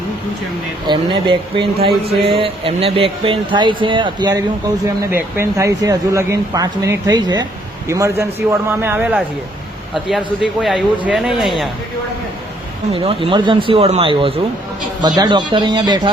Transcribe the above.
એમને back pain થાય છે, એમને બેક પેઇન થાય છે. અત્યારે બી હું કહું છું, એમને બેક પેઇન થાય છે. હજુ લગીન 5 મિનિટ થઈ છે. ઇમરજન્સી વોર્ડમાં અમે આવેલા છીએ, અત્યાર સુધી કોઈ આવ્યું છે નહીં અહીંયા. હું ઇમરજન્સી વોર્ડમાં આવ્યો છું, બધા ડૉક્ટર અહીંયા બેઠા.